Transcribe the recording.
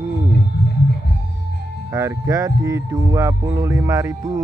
Harga di 25.000.